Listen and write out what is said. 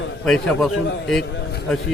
पैशापासून एक अशी.